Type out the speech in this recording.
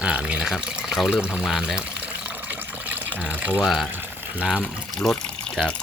นี่นะครับเขาเริ่มทำงานแล้ว เพราะว่าน้ำลดจาก